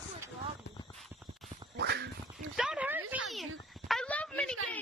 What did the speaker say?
Don't hurt me! I love mini games.